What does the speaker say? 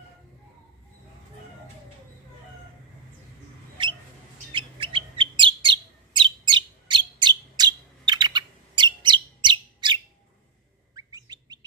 (no speech)